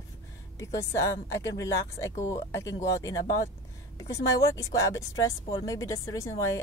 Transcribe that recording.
Because I can relax, I can go out and about, because my work is quite a bit stressful. Maybe that's the reason why.